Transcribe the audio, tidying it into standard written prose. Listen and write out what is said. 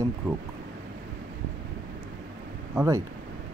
Crook. All right.